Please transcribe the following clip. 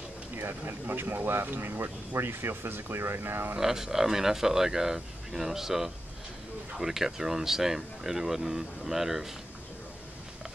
You had much more left. I mean, where do you feel physically right now? And I mean, I felt like I still would have kept throwing the same. It wasn't a matter of.